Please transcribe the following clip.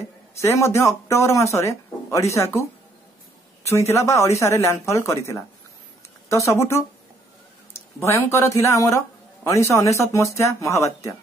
ସେ ମଧ୍ୟ ଅକ୍ଟୋବର ମାସରେ ଓଡ଼ିଶାକୁ ଛୁଇଁଥିଲା ବା ଓଡ଼ିଶାରେ ଲ୍ୟାଣ୍ଡଫଲ୍ କରିଥିଲା। ତ ସବୁଠୁ ଭୟଙ୍କର ଥିଲା ଆମର 1999 ମସିହା ମହାବାତ୍ୟା।